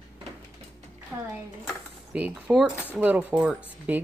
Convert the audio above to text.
Big forks, little forks, big